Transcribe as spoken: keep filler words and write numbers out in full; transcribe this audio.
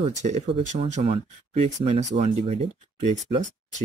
হচ্ছে F of x সমান সমান two x minus one divided two x plus three.